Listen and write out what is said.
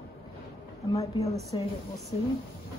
I might be able to save it, we'll see.